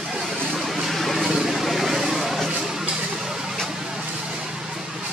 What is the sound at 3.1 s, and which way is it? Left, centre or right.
Vehicle, centre.